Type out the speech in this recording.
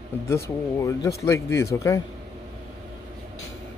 This just like this, okay?